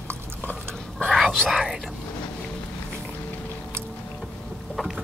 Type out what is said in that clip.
Or outside.